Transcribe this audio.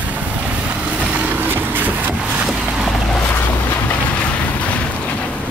(no speech)